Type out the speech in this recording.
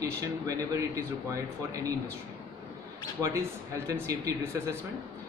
Whenever it is required for any industry. What is health and safety risk assessment?